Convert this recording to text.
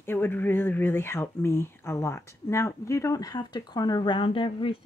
It would really, really help me a lot. Now, you don't have to corner round everything.